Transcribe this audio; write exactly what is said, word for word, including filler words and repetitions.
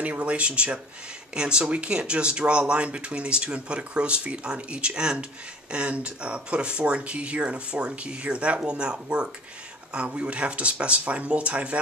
Relationship. And so we can't just draw a line between these two and put a crow's feet on each end and uh, put a foreign key here and a foreign key here. That will not work. Uh, we would have to specify multi-value.